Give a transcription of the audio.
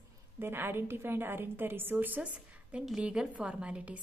Then identify and arrange the resources, then legal formalities.